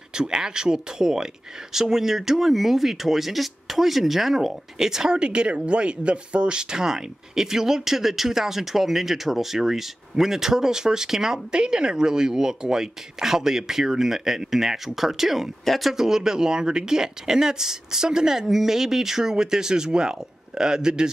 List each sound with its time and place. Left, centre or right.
0.1 s speech: centre
15.9 s speech: centre